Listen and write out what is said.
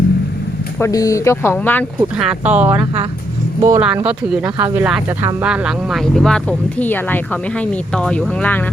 พอดีเจ้าของบ้านขุดหาตอนะคะ โบราณเขาถือนะคะ เวลาจะทำบ้านหลังใหม่ หรือว่าถมที่อะไรเขาไม่ให้มีตออยู่ข้างล่างนะคะ